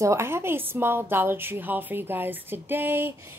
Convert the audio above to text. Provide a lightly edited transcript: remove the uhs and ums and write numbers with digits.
So I have a small Dollar Tree haul for you guys today.